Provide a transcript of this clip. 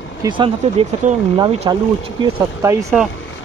किसान साथियों देख सकते हो नीलामी चालू हो चुकी है 27।